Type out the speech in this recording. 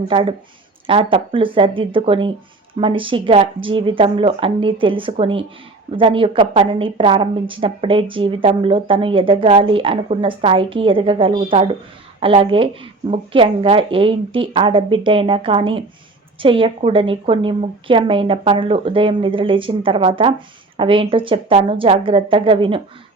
ఉంటాడు. ఆ తప్పులు సరిదిద్దుకొని మనిషిగా జీవితంలో అన్నీ తెలుసుకొని దాని యొక్క పనిని ప్రారంభించినప్పుడే జీవితంలో తను ఎదగాలి అనుకున్న స్థాయికి ఎదగగలుగుతాడు. అలాగే ముఖ్యంగా ఏ ఇంటి ఆడబిడ్డ అయినా కానీ చెయ్యకూడని కొన్ని ముఖ్యమైన పనులు ఉదయం నిద్రలేచిన తర్వాత అవేంటో చెప్తాను, జాగ్రత్తగా విను.